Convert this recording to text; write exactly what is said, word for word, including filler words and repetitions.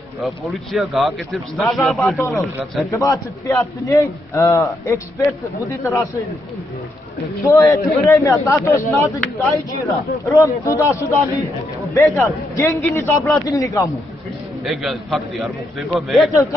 პოლიცია გააკეთებს და Назар Батонов, двадцать пять дней э, эксперт будет расследовать. То это время Татос надо დაიჭირა, რომ туда-сюда не бегал, деньги не заплатил никому. ეგ ფაქტი არ მოხდება, მე Это.